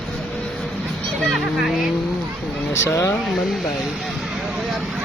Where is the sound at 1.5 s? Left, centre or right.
Centre.